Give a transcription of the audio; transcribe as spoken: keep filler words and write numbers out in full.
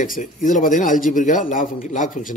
X. இதில் பார்த்தீங்கன்னா அல்ஜிபிரிக்கா lock function lock function.